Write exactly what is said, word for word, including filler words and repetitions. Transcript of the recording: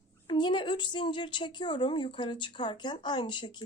Yine üç zincir çekiyorum yukarı çıkarken aynı şekilde.